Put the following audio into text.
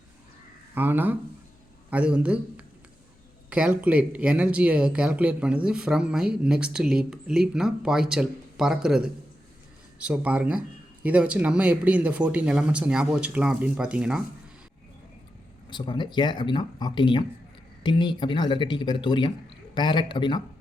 ஆனால் அது வந்து கால்குலேட், எனர்ஜியை கால்குலேட் பண்ணுது from my next leaf. லீப்னா பாய்ச்சல், பறக்கிறது. ஸோ பாருங்கள், இதை வச்சு நம்ம எப்படி இந்த 14 எலமெண்ட்ஸை ஞாபகம் வச்சுக்கலாம் அப்படின்னு பார்த்தீங்கன்னா, ஸோ பாருங்கள், ஏ அப்படின்னா ஆக்டினியம், டின்னி அப்படின்னா அதில் இருக்க டீக்கு பேர் தோரியம், பேரட் அப்படின்னா